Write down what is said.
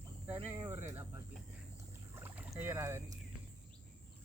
కానీ వర్రేలే అబ్బాకి చెయ్యరాదని.